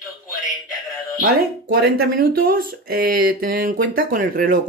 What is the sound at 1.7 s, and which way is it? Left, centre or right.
Speech, right.